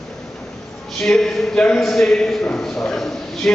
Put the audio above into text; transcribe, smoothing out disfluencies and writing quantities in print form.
She has demonstrated, I'm sorry. She